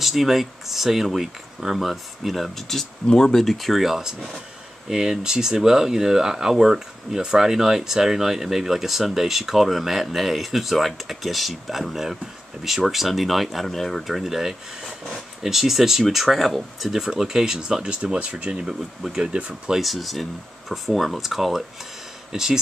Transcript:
Do you make, say, in a week or a month? You know, just morbid curiosity. And she said, well, you know, I work, you know, Friday night, Saturday night, and maybe like a Sunday. She called it a matinee. So I guess she, I don't know, maybe she worked Sunday night, I don't know, or during the day. And she said she would travel to different locations, not just in West Virginia, but would go different places and perform, let's call it. And she